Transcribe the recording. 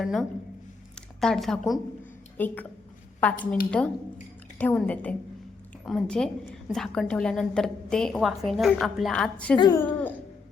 ताट झाकून एक 5 मिनटं ठेवून देते. म्हणजे झाकण ठेवल्यानंतर ते वाफेनं आपल्या आत शिजेल.